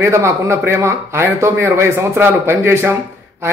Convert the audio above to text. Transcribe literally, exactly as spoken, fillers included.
మీద మాకున్న ప్రేమ, ఆయనతో మేము ఇరవై సంవత్సరాలు పనిచేశాం.